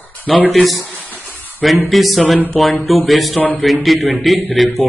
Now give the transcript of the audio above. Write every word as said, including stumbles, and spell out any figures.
Now it is twenty-seven point two based on twenty twenty report.